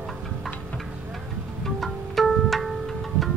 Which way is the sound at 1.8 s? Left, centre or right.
Centre.